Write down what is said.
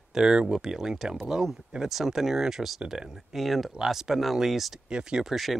There will be a link down below if it's something you're interested in. And last but not least, if you appreciate